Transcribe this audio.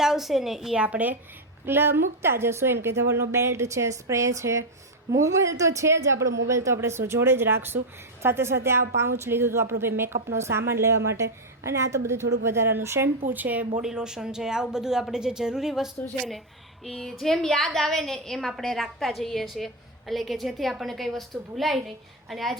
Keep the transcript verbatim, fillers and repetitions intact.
આવશે ને એ આપણે લ- મૂકતા જશું. એમ કે ધવલનો બેલ્ટ છે, સ્પ્રે છે, મોબાઈલ તો છે જ આપણો, મોબાઈલ તો આપણે સો- જોડે જ રાખશું. સાથે સાથે આ પાઉચ લીધું હતું આપણું ભાઈ મેકઅપનો સામાન લેવા માટે. અને આ તો બધું થોડુંક વધારાનું શેમ્પૂ છે, બોડી લોશન છે, આવું બધું આપણે જે જરૂરી વસ્તુ છે ને એ જેમ યાદ આવે ને એમ આપણે રાખતા જઈએ છીએ, એટલે કે જેથી આપણને કંઈ વસ્તુ ભૂલાય નહીં. અને આજે.